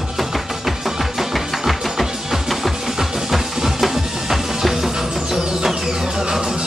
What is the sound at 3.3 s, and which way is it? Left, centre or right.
Music, centre.